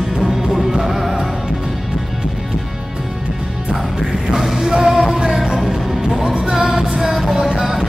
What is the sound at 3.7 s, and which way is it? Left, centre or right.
Music, centre.